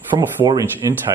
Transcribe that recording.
From a 4-inch intake,